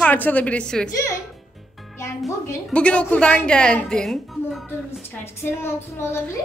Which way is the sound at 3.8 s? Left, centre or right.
Centre.